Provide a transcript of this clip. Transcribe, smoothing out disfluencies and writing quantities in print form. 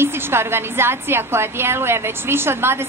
Organizacija koja djeluje već više od 20